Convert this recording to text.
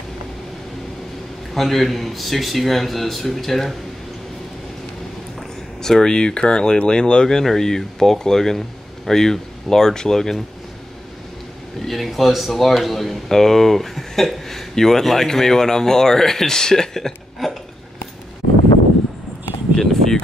160 grams of sweet potato. So are you currently lean Logan or are you bulk Logan? Are you large Logan? You're getting close to large Logan. Oh, you wouldn't like me when I'm large. Getting a few